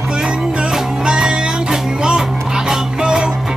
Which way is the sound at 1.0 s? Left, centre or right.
Centre.